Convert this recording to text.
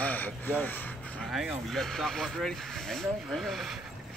All right, let's go. All right, hang on. You got the stopwatch ready? Hang on, hang on.